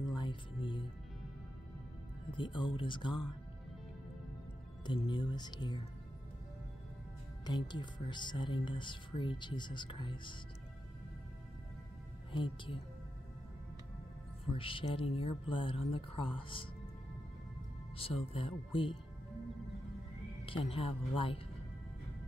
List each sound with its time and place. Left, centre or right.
0.0 s music: centre
2.3 s speech: centre
4.8 s speech: centre
7.4 s speech: centre
12.3 s speech: centre
14.5 s speech: centre
17.9 s speech: left
20.4 s speech: centre